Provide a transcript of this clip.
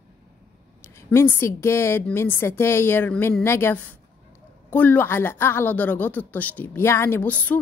من سجاد، من ستاير، من نجف، كله على أعلى درجات التشطيب. يعني بصوا.